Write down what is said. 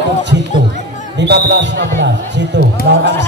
Untuk Jitu 15-16 Jitu melakukan.